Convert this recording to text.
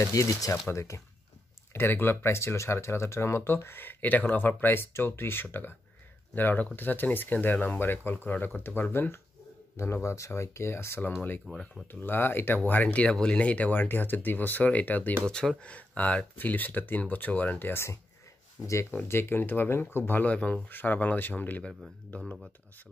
দিয়ে দিচ্ছে আপনাদেরকে। এটা রেগুলার প্রাইস ছিল 4500 টাকার মতো, এটা এখন অফার প্রাইস 3400 টাকা। যারা অর্ডার করতে চাচ্ছেন স্ক্রিনে দেওয়া নাম্বারে কল করে অর্ডার করতে পারবেন। ধন্যবাদ সবাইকে। আসসালামু আলাইকুম রহমতুল্লাহ। এটা ওয়ারেন্টিটা বলি নাই, এটা ওয়ারেন্টি হচ্ছে 2 বছর, এটা 2 বছর, আর ফিলিপস এটা 3 বছর ওয়ারেন্টি আছে। যে কেউ নিতে পারবেন, খুব ভালো এবং সারা বাংলাদেশে হোম ডেলিভারি পাবেন। ধন্যবাদ। আসসালাম।